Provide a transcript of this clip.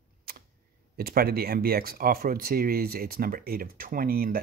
It's part of the MBX Off-Road series. It's number 8 of 20 in that